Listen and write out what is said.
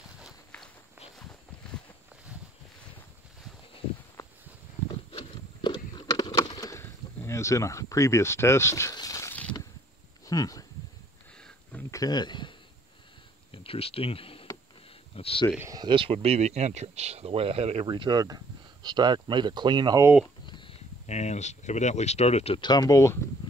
As in a previous test. Okay. Interesting. Let's see. This would be the entrance. The way I had every jug stacked, made a clean hole, and evidently started to tumble.